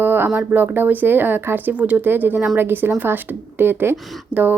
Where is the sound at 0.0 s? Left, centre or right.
Right.